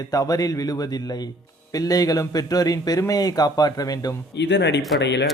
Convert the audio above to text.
தவறில் விழுவதில்லை. பிள்ளைகளும் பெற்றோரின் பெருமையை காப்பாற்ற வேண்டும். இதன் அடிப்படையில்.